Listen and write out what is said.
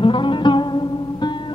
(no speech)